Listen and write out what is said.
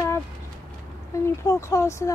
When you pull close enough.